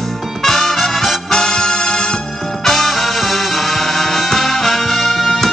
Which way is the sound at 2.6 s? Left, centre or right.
Centre.